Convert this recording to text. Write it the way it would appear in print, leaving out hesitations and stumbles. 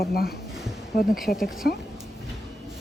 Ładna. Ładny kwiatek, co?